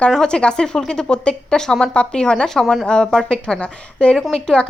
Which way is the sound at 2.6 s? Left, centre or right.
Centre.